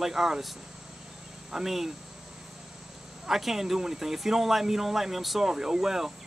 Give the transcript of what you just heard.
Like, honestly. I mean, I can't do anything. If you don't like me, you don't like me. I'm sorry. Oh well.